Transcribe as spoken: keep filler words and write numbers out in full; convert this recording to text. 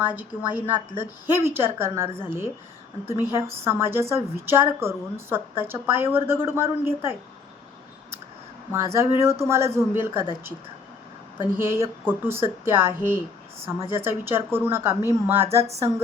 किंवा ही नातलग हे विचार करणार झाले आणि तुम्ही ह्या समाजाचा विचार करून स्वतःच्या पायावर दगड मारून घेताय. माझा व्हिडिओ तुम्हाला झोंबेल कदाचित, पण हे एक कटू सत्य आहे. समाजाचा विचार करू नका. मी माझाच संघ.